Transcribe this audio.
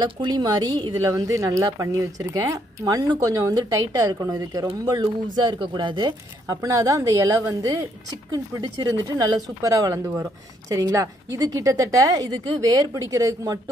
குழி மாதிரி இதில் வந்து நல்லா பண்ணி வச்சுருக்கேன். மண் கொஞ்சம் வந்து டைட்டாக இருக்கணும், இதுக்கு ரொம்ப லூஸாக இருக்கக்கூடாது. அப்படின்னா தான் அந்த இலை வந்து சிக்குன்னு பிடிச்சிருந்துட்டு நல்லா சூப்பராக வளர்ந்து வரும். சரிங்களா? இது கிட்டத்தட்ட இதுக்கு வேர் பிடிக்கிறதுக்கு மட்டும்.